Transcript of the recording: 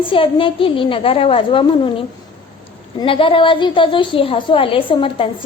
आज्ञा केली, नगारा वाजवा म्हणून. नगारा वाजविता जोशी हसू आले समर्थांसी.